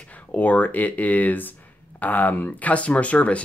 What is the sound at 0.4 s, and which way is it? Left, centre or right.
Speech, left.